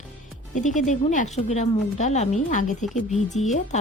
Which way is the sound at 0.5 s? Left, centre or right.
Left.